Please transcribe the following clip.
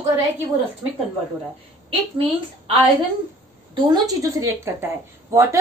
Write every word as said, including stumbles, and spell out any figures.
कर रहा है कि वो रस्ट में कन्वर्ट हो रहा है। It means iron दोनों चीजों से रिएक्ट करता है, वाटर।